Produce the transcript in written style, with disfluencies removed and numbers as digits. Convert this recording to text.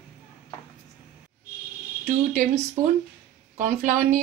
2 table spoon cornflour.